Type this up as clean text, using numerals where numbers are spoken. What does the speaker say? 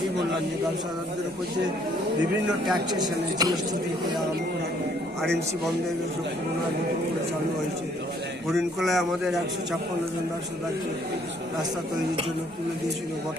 বললাম যে ব্যবসাদারদের উপর যে বিভিন্ন ট্যাক্সেশনে জিএসটি থেকে আরম্ভ করে আরএমসি বন্ধ হয়ে গেছে, করোনা নতুন করে চালু হয়েছে। হরিণখোলায় আমাদের 156 জন ব্যবসাদারকে রাস্তা তৈরির জন্য তুলে দিয়েছিল।